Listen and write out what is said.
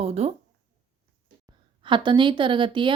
ಹೌದು. 10ನೇ ತರಗತಿಯ.